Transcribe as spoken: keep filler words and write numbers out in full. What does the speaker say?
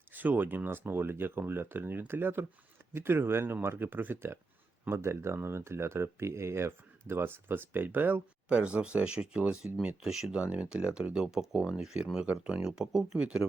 Сьогодні в нас на огляді акумуляторний вентилятор від торгівельної марки Profitec. Модель даного вентилятора P A F двадцять двадцять п'ять B L. Перш за все, що хотілося відмітити, що даний вентилятор йде упакований фірмою картонній упаковки від.